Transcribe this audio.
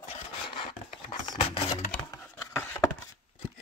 Let's see here.